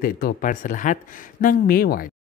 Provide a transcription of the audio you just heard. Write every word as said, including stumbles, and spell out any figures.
Ito para sa lahat ng Mayward.